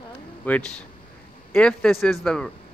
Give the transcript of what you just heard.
Which, if this is the